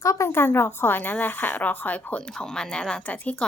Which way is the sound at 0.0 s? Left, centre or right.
Left.